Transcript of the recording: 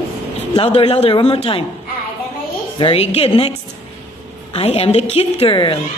Louder, louder. One more time. I am a Very good. Next. I am the cute girl.